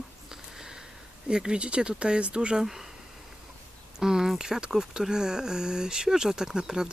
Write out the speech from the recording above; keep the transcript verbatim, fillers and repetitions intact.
Jak widzicie, tutaj jest dużo mm, kwiatków, które e, świeżo tak naprawdę.